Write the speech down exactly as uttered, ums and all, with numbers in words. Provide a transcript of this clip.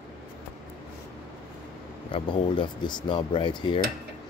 Grab a hold of this knob right here.